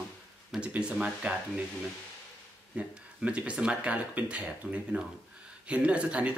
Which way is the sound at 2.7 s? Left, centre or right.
Centre.